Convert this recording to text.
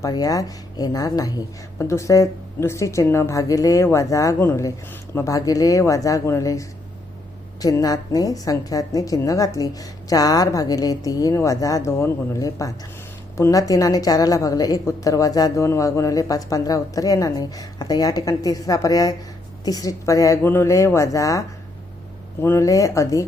पर्याय येणार नाही. पण दुसरी चिन्ह भागिले वजा गुणुले. मग भागिले वजा गुणुले चिन्हातने संख्यातने चिन्ह घातली. 4 भागिले 3 वजा 2 गुणुले 5. पुन्हा 3ने 4ला भागलं, 1 उत्तर. वजा 2 गुणुले 5 15 उत्तर येणार नाही. आता या ठिकाणी तिसरी पर्याय गुणुले वजा गुणुले अधिक.